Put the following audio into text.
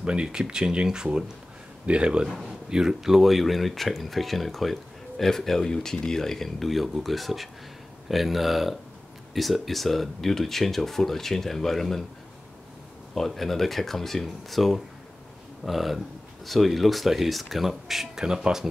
When you keep changing food, they have a lower urinary tract infection, we call it FLUTD, like you can do your Google search. And it's due to change of food or change of environment, or another cat comes in. So it looks like he's cannot pass.